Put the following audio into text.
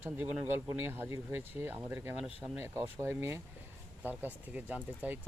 জীবনের গল্প নিয়ে হাজির হয়েছে আমাদের ক্যামেরার সামনে এক অসহায় মেয়ে। তার কাছ থেকে জানতে চাই।